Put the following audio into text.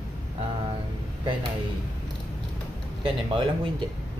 Cây này mới lắm quý anh chị.